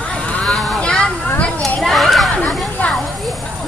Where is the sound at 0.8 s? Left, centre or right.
Centre.